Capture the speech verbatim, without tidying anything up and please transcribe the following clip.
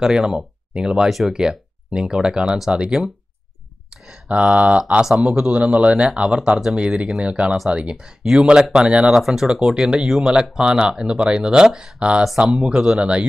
അറിയണമോ? നിങ്ങൾ വായിച്ചു നോക്കിയാൽ നിങ്ങൾക്ക് അവിടെ കാണാൻ സാധിക്കും. ആ, ആ സമ്മുഖദൂതൻ എന്നുള്ളതിനെ അവർ തർജ്ജമ ചെയ്തിരിക്കുന്നത് നിങ്ങൾക്ക് കാണാൻ സാധിക്കും. യു മലക് പാന, ഞാൻ ആ റെഫറൻസ് കൂടെ കോട്ട് ചെയ്യുന്നുണ്ട്. യു മലക് പാന എന്ന് പറയുന്നത് സമ്മുഖദൂതൻ എന്ന.